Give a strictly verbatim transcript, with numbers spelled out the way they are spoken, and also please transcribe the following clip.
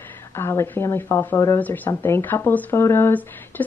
Uh, like family fall photos or something, couples photos, just